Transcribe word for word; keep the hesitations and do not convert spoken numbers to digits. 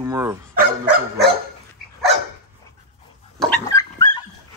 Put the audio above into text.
Merles. One in the two.